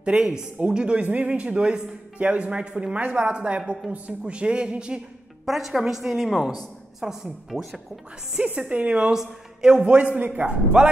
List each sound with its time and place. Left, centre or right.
0.0 s a woman's voice: centre
1.0 s speech: right
1.3 s speech: right
5.4 s a woman's voice: centre
8.5 s speech: right
9.1 s speech: centre
9.8 s speech: right